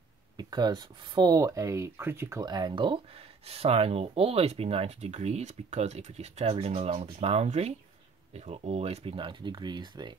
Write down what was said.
Because for a critical angle, sine will always be 90 degrees, because if it is traveling along the boundary, it will always be 90 degrees there.